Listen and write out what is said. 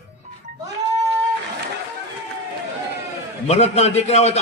મરદના દીકરા હોય તો.